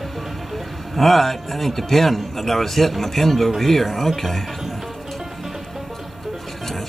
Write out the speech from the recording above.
Alright, that ain't the pin that I was hitting. The pin's over here. Okay. That's